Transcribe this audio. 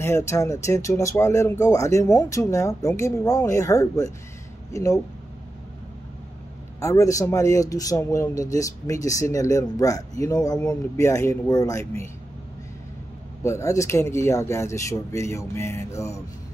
Have time to attend to, and that's why I let them go. I didn't want to now. Don't get me wrong, it hurt, but you know, I'd rather somebody else do something with them than just me just sitting there and let them rot. You know, I want them to be out here in the world like me. But I just came to give y'all guys this short video, man.